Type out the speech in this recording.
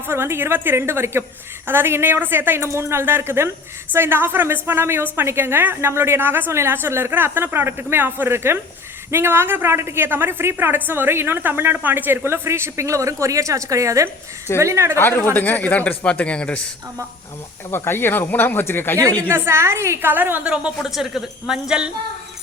Offer வந்து 22 வரைக்கும், அதாவது இன்னையோட சேர்த்தா இன்னும் 3 நாள் தான் இருக்குது. ஸோ இந்த ஆஃபரை மிஸ் பண்ணாமல் யூஸ் பண்ணிக்கோங்க. நம்மளுடைய நாகாஸ் ஓன்லி நேச்சுரலில் இருக்கிற அத்தனை ப்ராடக்ட்டுக்குமே ஆஃபர் இருக்குது. நீங்கள் வாங்குற ப்ராடக்ட்டுக்கு ஏற்ற மாதிரி ஃப்ரீ ப்ராடக்ட்ஸும் வரும். இன்னொன்று தமிழ்நாடு பாண்டிச்சேரிக்குள்ள ஃப்ரீ ஷிப்பிங்கில் வரும். கொரியர் சார்ஜ் கிடையாது. வெளிநாடு ஆர்டர் போட்டுங்க. இதான் ட்ரெஸ் பார்த்துங்க, எங்கள் ட்ரெஸ். ஆமாம். ஆமாம். அப்போ கையை நான் ரொம்ப நேரமாக வச்சிருக்கேன், கையை எனக்கு இந்த saree colour வந்து ரொம்ப பிடிச்சிருக்குது, மஞ்சள்.